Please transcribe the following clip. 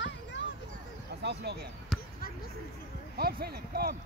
Pass auf, Florian. Komm, Philipp, komm.